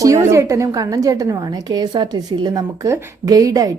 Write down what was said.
ശിവ ചേട്ടനും കണ്ണൻ ചേട്ടനുമാണ് KSRTCയിൽ നമുക്ക് ഗൈഡായിട്ട്.